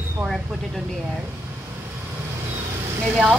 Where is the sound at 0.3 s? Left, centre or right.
Centre.